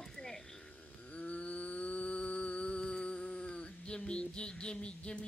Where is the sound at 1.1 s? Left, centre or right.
Left.